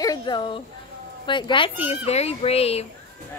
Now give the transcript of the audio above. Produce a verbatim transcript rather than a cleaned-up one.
Though. But Grazie is very brave.